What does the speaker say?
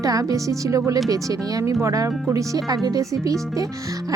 বেশি ছিল বলে বেছে নিয়ে আমি বড়া করেছি আগের রেসিপিতে। আর